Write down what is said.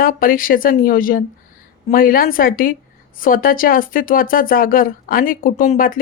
परीक्षेचं नियोजन. महिलांसाठी स्वतःच्या अस्तित्वाचा जागर आणि कुटुंबातली.